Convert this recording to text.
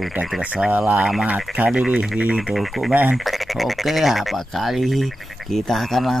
Sudah kita selamatkan ini di dokumen. Oke, apa kali kita akan.